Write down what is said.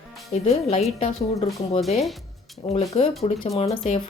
இது லைட்டாக சூடு இருக்கும்போதே உங்களுக்கு பிடிச்சமான சேஃப்.